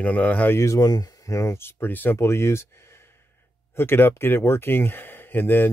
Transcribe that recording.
You don't know how to use one, you know, it's pretty simple to use. Hook it up, get it working, and then